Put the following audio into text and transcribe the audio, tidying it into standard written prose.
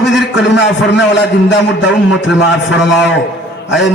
নবীজির কলিমা ফরনেওয়ালা জিন্দা মুর্দা উম্মতরে মাফ ফরমাও। আয়।